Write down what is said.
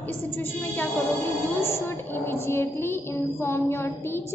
इस सिचुएशन में क्या करोगे? You should immediately inform your teacher.